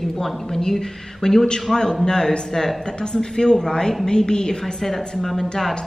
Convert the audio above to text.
You want when your child knows that that doesn't feel right, maybe if I say that to mum and dad,